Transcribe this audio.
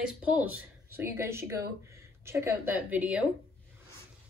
Nice pulls. So you guys should go check out that video.